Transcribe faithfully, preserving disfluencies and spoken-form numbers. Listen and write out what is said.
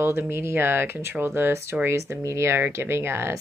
The media, control the stories the media are giving us.